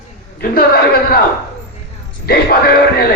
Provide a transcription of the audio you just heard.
जुन्नर तालुक्याचं नाव देश पातळीवर नेलंय.